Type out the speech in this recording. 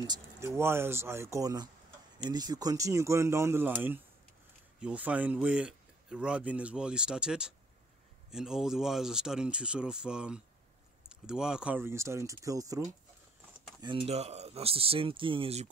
The wires are a corner, and if you continue going down the line, you'll find where rubbing as well is started, and all the wires are starting to sort of the wire covering is starting to peel through. And that's the same thing as you.